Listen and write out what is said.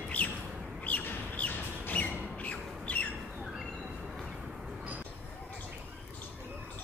(no speech)